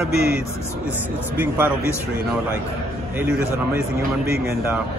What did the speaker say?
It's being part of history, you know, like Eliud is an amazing human being, and